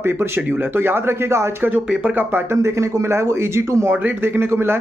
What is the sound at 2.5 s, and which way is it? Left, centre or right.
Speech, right.